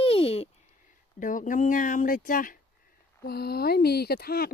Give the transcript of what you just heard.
ดอกงามๆเลยจ้ะ ว้ายมีกระทาก